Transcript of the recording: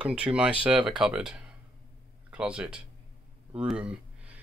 Welcome to my server cupboard, closet, room.